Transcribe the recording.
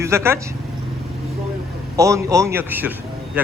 Yüzde kaç? 10 yakışır.